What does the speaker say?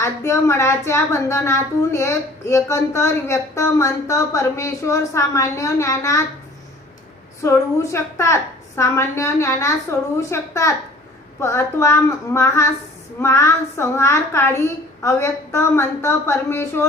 आद्य मळाच्या बंधनातून एकंदर व्यक्तमंत परमेश्वर सामान्य ज्ञानात सोडवू शकतात, सामान्य ज्ञानात सोडवू शकतात. अथवा महासंहार काळी अव्यक्तमंत परमेश्वर.